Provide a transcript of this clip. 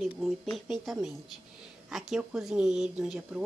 Legume perfeitamente. Aqui eu cozinhei ele de um dia para o